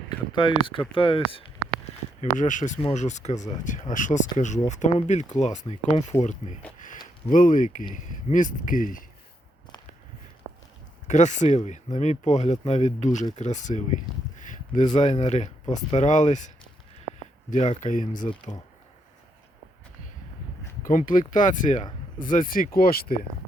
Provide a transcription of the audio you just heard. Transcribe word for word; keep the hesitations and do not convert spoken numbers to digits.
Катаюсь, катаюсь і вже щось можу сказати. А що скажу? Автомобіль класний, комфортний, великий, місткий, красивий, на мій погляд, навіть дуже красивий. Дизайнери постарались, дяка їм за то. Комплектація за ці кошти.